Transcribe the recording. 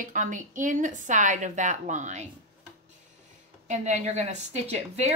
On the inside of that line. And then you're going to stitch it very